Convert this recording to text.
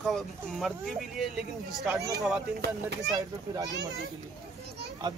मर्द के भी लिए, लेकिन स्टार्ट में ख़वातीन का अंदर की साइड पे, फिर आगे मर्दों के लिए। अब।